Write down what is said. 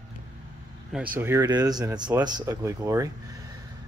Alright, so here it is in its less ugly glory.